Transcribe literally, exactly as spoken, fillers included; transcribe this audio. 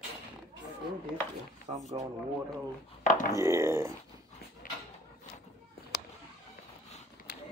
Right there, this is some going to water hole. Yeah.